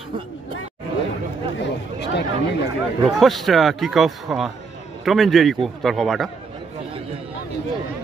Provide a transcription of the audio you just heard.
र first kick off Tom and जेरीको तर्फबाट।